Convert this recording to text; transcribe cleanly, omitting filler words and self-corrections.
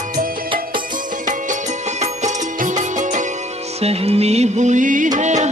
सहमी हुई है।